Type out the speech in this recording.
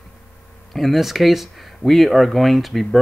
In this case, we are going to be